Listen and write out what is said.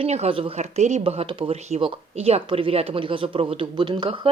Газових артерій багатоповерхівок. Як перевірятимуть газопроводи в будинках?